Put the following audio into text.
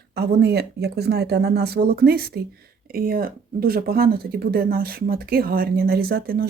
А вони, як ви знаєте, ананас волокнистий, і дуже погано тоді буде на шматки гарні нарізати ножем.